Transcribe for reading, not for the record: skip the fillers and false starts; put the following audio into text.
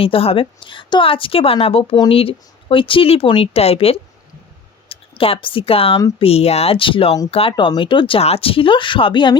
নিতে হবে। তো আজকে বানাবো পনির, ওই চিলি পনির টাইপের। ক্যাপসিকাম, পেঁয়াজ, লঙ্কা, টমেটো যা ছিল সবই আমি।